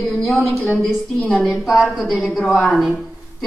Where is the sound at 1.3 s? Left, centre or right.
Centre.